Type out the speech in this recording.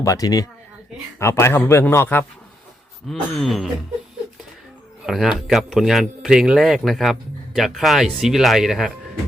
บัดทีนี้ เอาไปครับไปเบื้องข้างนอกครับ เอาละฮะกับผลงานเพลงแรกนะครับ จากค่ายศรีวิไลนะฮะ